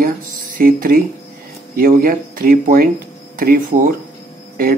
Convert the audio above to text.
C3 ये हो गया 3.348।